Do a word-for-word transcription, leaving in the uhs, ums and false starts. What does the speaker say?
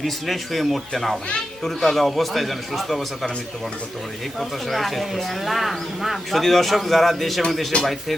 বিছানায় শুয়ে মরতে না হয়, তরুতাজা অবস্থায় যেন সুস্থ অবস্থায় তারা মৃত্যুবরণ করতে পারে, এই প্রত্যাশা শেষ করছি। শুধু দর্শক, যারা দেশ এবং দেশের বাইরে থেকে।